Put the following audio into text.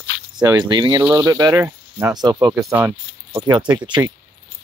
So he's leaving it a little bit better. Not so focused on, okay, I'll take the treat.